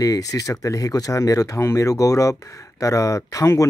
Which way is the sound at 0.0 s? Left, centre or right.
Left.